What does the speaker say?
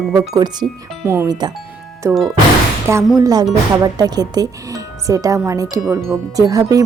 বক করছি মৌমিতা। তো কেমন লাগলো খাবারটা খেতে সেটা মানে কি বলবো, যেভাবেই।